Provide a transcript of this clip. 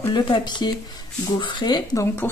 Le papier gaufré. Donc pour